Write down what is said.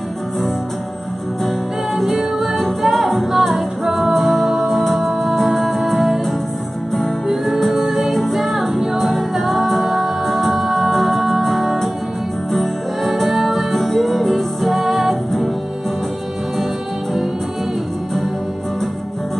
That you would bear my cross. You laid down your life, that I would be set free.